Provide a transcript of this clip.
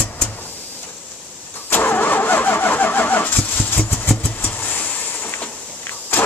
(no speech)